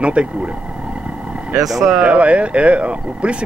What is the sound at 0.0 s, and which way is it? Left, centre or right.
Speech, right.